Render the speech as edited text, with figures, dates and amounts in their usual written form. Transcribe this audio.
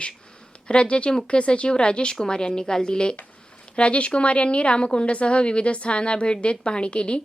राज्याचे मुख्य सचिव राजेश कुमार यांनी काल दिले. राजेश कुमार यांनी रामकुंडसह विविध स्थळांना भेट देत पाहणी केली.